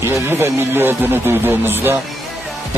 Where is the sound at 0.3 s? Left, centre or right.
Right.